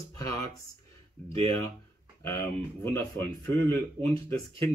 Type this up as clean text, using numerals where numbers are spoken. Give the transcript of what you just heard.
Parks, der wundervollen Vögel und des Kindergartens.